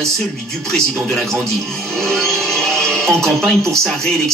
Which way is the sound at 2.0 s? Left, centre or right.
Centre.